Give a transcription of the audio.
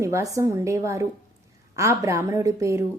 నివాసం ఉండేవారు. ఆ బ్రాహ్మణుడి పేరు.